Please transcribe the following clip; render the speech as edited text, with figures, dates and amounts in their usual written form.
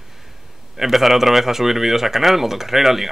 Empezaré otra vez a subir vídeos al canal, modo carrera, Liga.